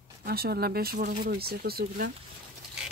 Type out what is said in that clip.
মাশাআল্লাহ, বেশ বড় বড় অইছে কচুগুলা।